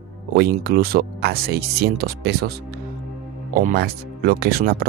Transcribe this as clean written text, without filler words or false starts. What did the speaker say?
o incluso a 600 pesos o más, lo que es una